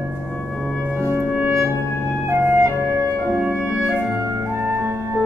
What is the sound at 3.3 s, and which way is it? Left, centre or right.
Music, right.